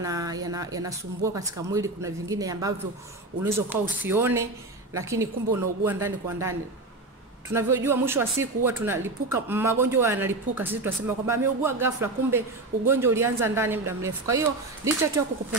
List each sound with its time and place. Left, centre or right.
0.0 s speech: centre